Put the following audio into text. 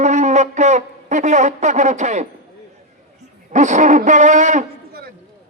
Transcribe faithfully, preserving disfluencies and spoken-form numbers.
লোককে পিটিয়ে হত্যা করেছে। বিশ্ববিদ্যালয়ের।